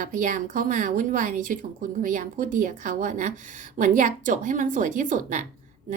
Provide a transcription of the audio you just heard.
พยายามเข้ามาวุ่นวายในชีวิตของคุณคุณพยายามพูดดีกับเขาอะนะเหมือนอยากจบให้มันสวยที่สุดน่ะ